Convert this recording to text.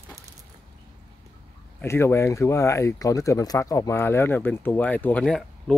ไอ้ที่ระแวงคือว่าไอ้ตอนที่เกิดมันฟักออกมาแล้วเนี่ยเป็นตัวไอ้ตัวพันเนี้ย